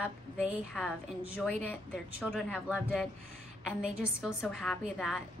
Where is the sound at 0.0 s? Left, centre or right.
Centre.